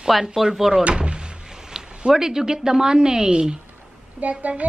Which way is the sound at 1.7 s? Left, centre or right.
Centre.